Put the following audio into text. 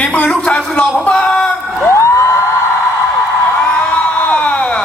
มือลูกชายสุดหล่อผมบ้าง